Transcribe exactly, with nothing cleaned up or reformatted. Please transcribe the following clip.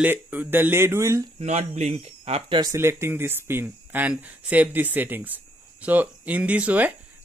The L E D will not blink after selecting this pin and save these settings. So in this way.